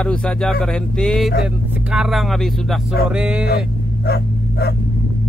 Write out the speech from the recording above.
Baru saja berhenti dan sekarang hari sudah sore.